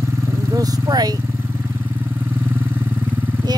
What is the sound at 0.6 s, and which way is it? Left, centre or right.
Speech, right.